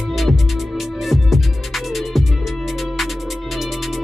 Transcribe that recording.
(no speech)